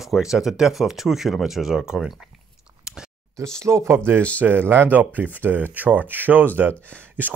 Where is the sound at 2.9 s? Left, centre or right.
Centre.